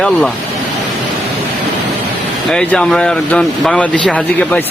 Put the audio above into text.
আল্লাহ। এই যে আমরা একজন বাংলাদেশি হাজিকে পাইছি।